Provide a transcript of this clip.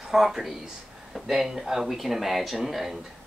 Properties, then we can imagine, and